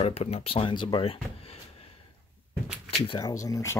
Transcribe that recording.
Started putting up signs by 2000 or something.